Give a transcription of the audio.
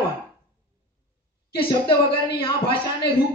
કે શબ્દ વગરની આ ભાષાને રૂપ.